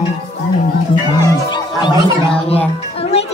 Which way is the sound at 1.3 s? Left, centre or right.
Centre.